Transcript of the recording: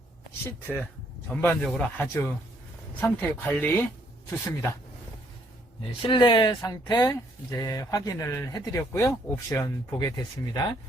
시트 전반적으로 아주 상태 관리 좋습니다. 네, 실내 상태 이제 확인을 해드렸고요. 옵션 보게 됐습니다.